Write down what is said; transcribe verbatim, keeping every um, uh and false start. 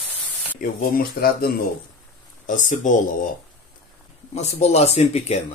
Eu vou mostrar de novo. A cebola, ó. Uma cebola assim pequena.